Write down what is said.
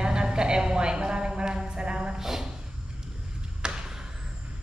At ka-MY. Maraming maraming salamat po.